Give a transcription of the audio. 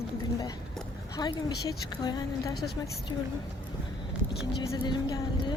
Bugün de. Her gün bir şey çıkıyor yani, ders çalışmak istiyorum. İkinci vizelerim geldi.